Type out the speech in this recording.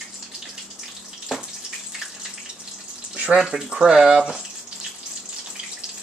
Shrimp and crab.